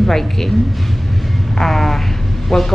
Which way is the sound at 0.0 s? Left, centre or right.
Centre.